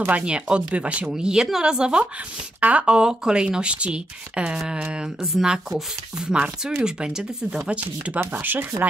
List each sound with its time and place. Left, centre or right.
0.1 s speech: right
1.1 s speech: centre
7.7 s speech: right
8.3 s speech: right